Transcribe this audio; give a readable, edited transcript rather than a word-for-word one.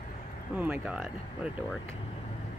Oh my god, what a dork.